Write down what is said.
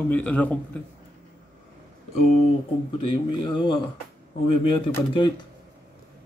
Eu já comprei. Eu comprei o meia, tem 48.